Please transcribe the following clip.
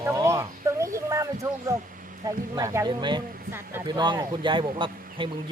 ตรงนี้ยิงมาไม่ถูกหรอกถ้ายิงมาจาก เห็นไหม นู้น พี่น้องคุณยายบอกว่าให้มึง